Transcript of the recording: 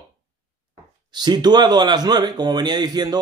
Situado a las 9, como venía diciendo,